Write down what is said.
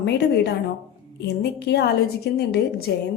അമ്മയുടെ വീടാണോ എന്നൊക്കെ ആലോചിക്കുന്നുണ്ട് ജയൻ.